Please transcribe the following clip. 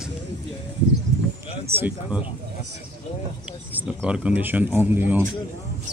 See car. It's the car condition only on.